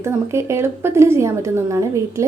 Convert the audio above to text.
ഇത് നമുക്ക് എളുപ്പത്തിൽ ചെയ്യാൻ പറ്റുന്ന ഒന്നാണ്. വീട്ടിൽ.